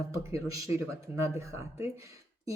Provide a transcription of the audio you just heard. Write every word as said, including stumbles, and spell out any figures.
Навпаки, розширювати, надихати.